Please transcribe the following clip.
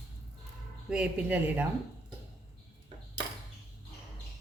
വേപ്പിന്റെ ഇല ഇടാം.